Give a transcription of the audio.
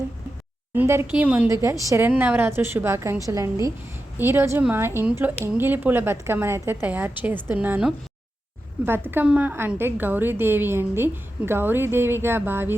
అందరికీ ముందుగా శరన్నవరాత్రి శుభాకాంక్షలు అండి. ఈరోజు మా ఇంట్లో ఎంగిలి పూల బతుకమ్మని అయితే తయారు చేస్తున్నాను. బతుకమ్మ అంటే గౌరీదేవి అండి. గౌరీదేవిగా భావి.